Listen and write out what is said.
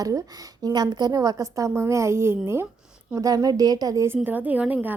ఇంకా అందుకని ఒక స్తంభమే అయ్యింది. దాని మీద డేట్ అది వేసిన తర్వాత ఇదిగోండి ఇంకా.